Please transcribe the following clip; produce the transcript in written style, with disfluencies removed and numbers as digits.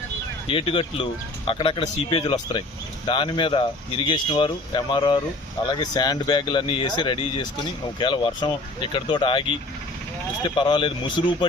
ఏటుగట్లు అక్కడక్కడ సీపేజీలు వస్తున్నాయి. దాని మీద ఇరిగేషన్ వారు, ఎంఆర్ఆర్ అలాగే శాండ్ బ్యాగులు అన్నీ వేసి రెడీ చేసుకుని ఒకవేళ వర్షం ఇక్కడితో ఆగి వస్తే పర్వాలేదు, ముసురు.